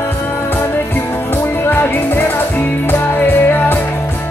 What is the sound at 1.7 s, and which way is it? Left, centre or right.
Music, left.